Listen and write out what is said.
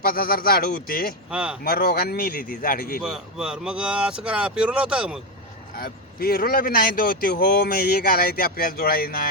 5,000 झाडं होते. मग रोगान मेली ती झाड गेली. बर, मग असं करा, पेरू लावता का मग? पेरूला बी नाही दो ते हो, मग हे घालायचे आपल्याला जोडायला नाही.